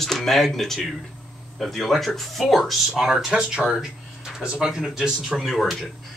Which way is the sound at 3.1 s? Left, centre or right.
Centre.